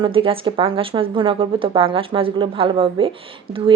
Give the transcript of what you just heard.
অন্যদিকে আজকে পাঙ্গাস মাছ ভুনা করবো। তো পাঙ্গাস মাছগুলো ভালোভাবে ধুয়ে।